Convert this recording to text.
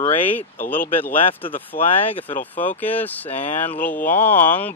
Straight, a little bit left of the flag if it'll focus, and a little long,